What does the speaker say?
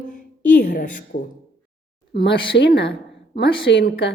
Іграшку. Машина, машинка.